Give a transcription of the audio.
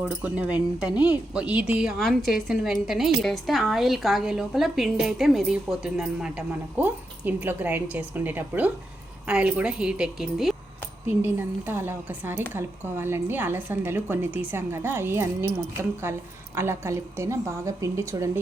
ఉడుకున్న వెంటనే ఇది ఆన్ చేసిన వెంటనే వేస్తే ఆయిల్ కాగే లోపల పిండి అయితే మెదిగిపోతుంది అనమాట. మనకు ఇంట్లో గ్రైండ్ చేసుకునేటప్పుడు ఆయిల్ కూడా హీట్ ఎక్కింది. పిండినంతా అలా ఒకసారి కలుపుకోవాలండి. అలసందలు కొన్ని తీసాం కదా, అవి అన్నీ మొత్తం అలా కలిపితేనే బాగా పిండి చూడండి.